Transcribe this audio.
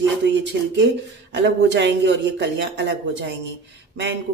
तो ये छिलके अलग हो जाएंगे और ये कलियां अलग हो जाएंगी। मैं इनको